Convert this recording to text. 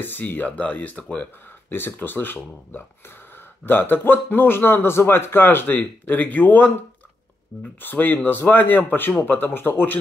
Россия, да, есть такое, если кто слышал, ну да. Да, так вот, нужно называть каждый регион своим названием. Почему? Потому что очень